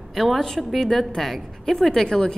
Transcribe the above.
And what should be the tag? If we take a look